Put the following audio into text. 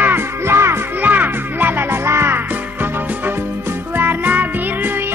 La la la la la la. Warna biru.